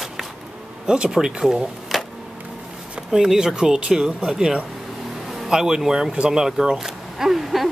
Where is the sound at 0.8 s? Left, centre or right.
Centre.